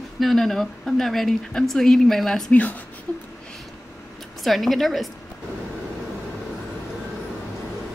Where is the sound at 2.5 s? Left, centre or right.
Centre.